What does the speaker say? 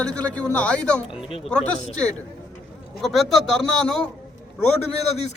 దళితులకి ఉన్న ఆయుధం ప్రొటెస్ట్ చేయటం. ఒక పెద్ద ధర్నాను రోడ్డు మీద.